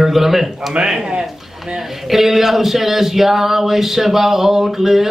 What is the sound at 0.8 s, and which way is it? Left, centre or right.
Speech, right.